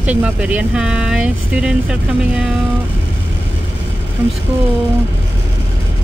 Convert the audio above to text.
ចេញមកពីរៀនហើយ Students are coming out from school.